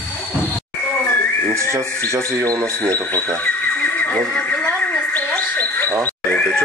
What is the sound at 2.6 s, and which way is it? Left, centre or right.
Speech, centre.